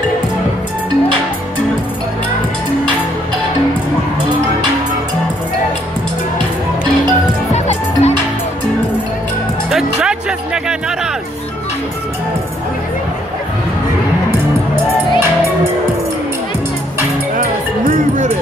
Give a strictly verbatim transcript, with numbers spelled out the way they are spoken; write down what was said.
The judges, nigga, not us.